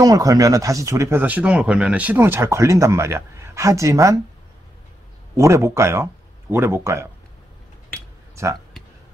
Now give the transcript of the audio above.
시동을 걸면은, 다시 조립해서 시동을 걸면은 시동이 잘 걸린단 말이야. 하지만 오래 못 가요. 오래 못 가요. 자.